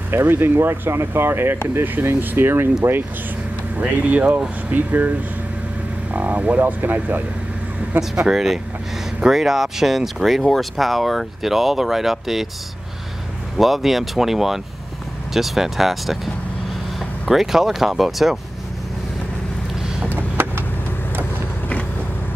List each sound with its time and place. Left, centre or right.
0.1 s speech: right
3.7 s speech: right
6.1 s speech: right
8.0 s speech: centre
13.6 s speech: centre
20.1 s a sound: right